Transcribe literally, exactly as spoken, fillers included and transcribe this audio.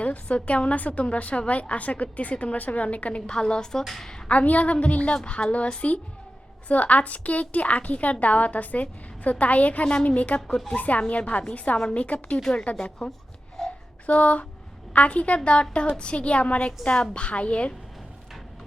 So কেমন আছো তোমরা সবাই? আশা করতেছি তোমরা সবাই অনেক অনেক ভালো আছো। আমি আলহামদুলিল্লাহ ভালো আছি। সো আজকে একটি আকিকার দাওয়াত আছে, সো তাই এখানে আমি মেকআপ করতেছি, আমি আর ভাবি। সো আমার মেকআপ টিউটোরিয়ালটা দেখো। সো আকিকার দাওয়াতটা হচ্ছে গিয়ে আমার একটা ভাইয়ের।